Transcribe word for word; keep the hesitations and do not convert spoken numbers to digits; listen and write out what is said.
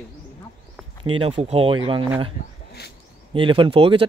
Nghi đang phục hồi bằng Nghi là phân phối cái chất.